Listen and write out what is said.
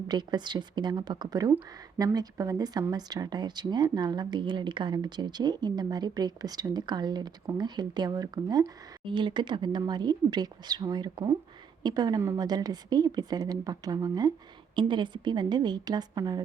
Breakfast recipe தாங்க பார்க்க போகிறோம். நம்மளுக்கு இப்போ வந்து சம்மர் ஸ்டார்ட் ஆயிடுச்சுங்க. நல்லா வெயில் அடிக்க ஆரம்பிச்சிருச்சு. இந்த மாதிரி பிரேக்ஃபாஸ்ட் வந்து காலையில் எடுத்துக்கோங்க, ஹெல்த்தியாகவும் இருக்குங்க. வெயிலுக்கு தகுந்த மாதிரி பிரேக்ஃபாஸ்ட்டாகவும் இருக்கும். இப்போ நம்ம முதல் ரெசிபி எப்படி செய்கிறதுன்னு பார்க்கலாம் வாங்க. இந்த ரெசிபி வந்து வெயிட் லாஸ் பண்ணுறது.